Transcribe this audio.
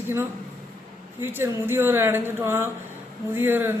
Future முதியோர் அடைஞ்சிட்டோம். முதியோர்.